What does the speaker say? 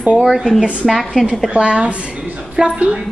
Forth and you smacked into the glass. Fluffy.